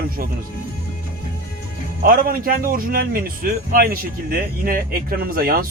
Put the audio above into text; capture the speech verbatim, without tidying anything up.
Görmüş olduğunuz gibi. Arabanın kendi orijinal menüsü aynı şekilde yine ekranımıza yansıyor.